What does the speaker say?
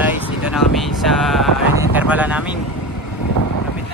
Guys, dito na kami sa intervala namin. Lapit na.